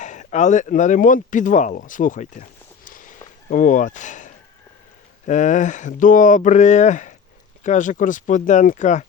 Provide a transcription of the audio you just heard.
Але на ремонт підвалу, слухайте. От. Добре, каже кореспондентка.